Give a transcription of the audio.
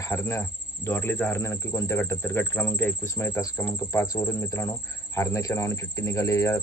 हरण्या, दोरलीचा हरण्या नक्की कोणत्या गटात? तर गट क्रमांक 21मध्ये तास क्रमांक 5वरून मित्रांनो हरण्याच्या नावाने चिठ्ठी निघाली. या.